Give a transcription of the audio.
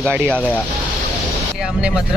गाड़ी आ गया। हमने।